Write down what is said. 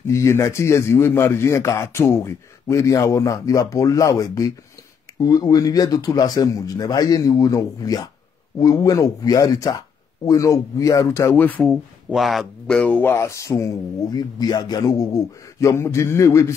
Ni ye 19 years iwe marriage, iran ka to ghe, wẹ rhie iran vbọ na, ne ivba bọ la wẹ egbe. Uwẹ ne ivbi Ẹdo tu la sẹ mu ji nẹ, vbe a ye ne uwẹ ne ọ wia, uwẹ ne ọ wia Rita, uwẹ ne ọ wia Rita, uwẹ fo, wa gbe o, wa sun, ovbi igbiagia ne oghogho. Your, the name wey be